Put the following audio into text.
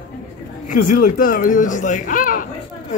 Because he looked up and he was just like, ah!